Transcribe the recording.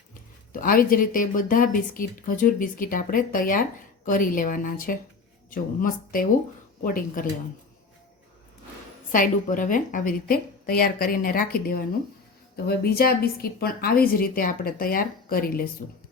તો આવી જ રીતે બધા બિસ્કિટ, ખજૂર બિસ્કિટ આપણે તૈયાર કરી લેવાના છે. જો, મસ્ત એવું કોટિંગ કરી લેવાનું. સાઈડ ઉપર હવે આવી રીતે તૈયાર કરીને રાખી દેવાનું. તો હવે બીજા બિસ્કિટ પણ આવી જ રીતે આપણે તૈયાર કરી લેશું.